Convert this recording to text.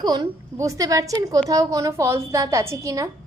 দেখুন, বুঝতে পারছেন কোথাও কোনো ফলস দাঁত আছে কিনা?